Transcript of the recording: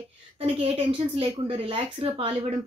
తనకి ఏ టెన్షన్స్ లేకుండా రిలాక్స్గా పాలివ్వడం.